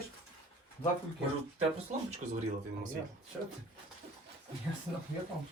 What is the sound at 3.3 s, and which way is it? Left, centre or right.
Speech, centre.